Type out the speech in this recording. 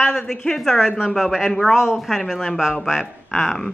That the kids are in limbo, and we're all kind of in limbo, but